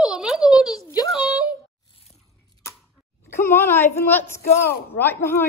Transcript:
I might as well just go. Come on, Ivan, let's go. Right behind.